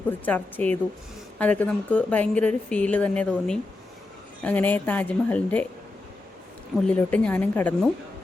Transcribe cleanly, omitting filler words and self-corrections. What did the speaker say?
കുറിച്ച് ചർച്ച ചെയ്തു. അതൊക്കെ നമുക്ക് ഭയങ്കര ഒരു ഫീല് തന്നെ തോന്നി. അങ്ങനെ താജ്മഹലിന്റെ ഉള്ളിലോട്ട് ഞാനും കടന്നു.